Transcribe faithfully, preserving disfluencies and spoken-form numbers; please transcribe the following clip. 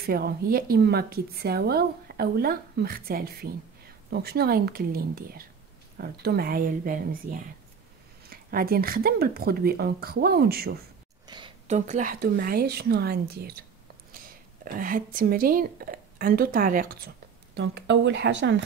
Différents، هي اما كيتساواو اولا مختلفين. Donc شنو غيمكن لي ندير؟ ردوا معايا البال مزيان، غادي نخدم بال produit en croix ونشوف. Donc لاحظوا معايا شنو غندير. هاد التمرين عنده طريقته. Donc أول حاجة.